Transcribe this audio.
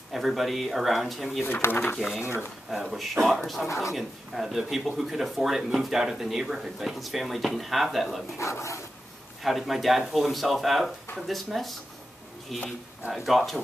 Everybody around him either joined a gang or was shot or something, and the people who could afford it moved out of the neighborhood, but his family didn't have that luxury. How did my dad pull himself out of this mess? He got to